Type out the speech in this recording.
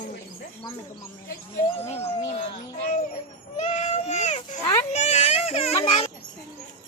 Mummy, mummy, mummy, mummy, mummy.